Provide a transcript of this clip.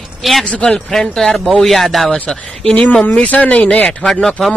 X girlfriend તો યાર બહુ યાદ આવે છે. એની મમ્મી છે ને એને એઠવાડ નાખવા.